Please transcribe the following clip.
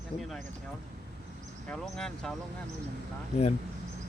อย่างน้อยๆก็แถวโรงงานสาวโรงงานมันหยังหลาย แม่น